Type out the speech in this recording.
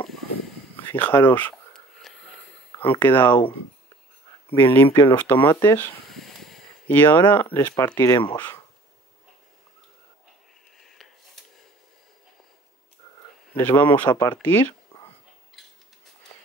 Fijaros, han quedado bien limpios los tomates y ahora les partiremos. Les vamos a partir.